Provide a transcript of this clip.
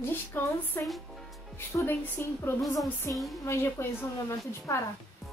Descansem, estudem sim, produzam sim, mas reconheçam o momento de parar.